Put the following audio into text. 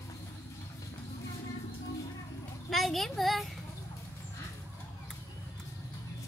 Đây kiếm thử.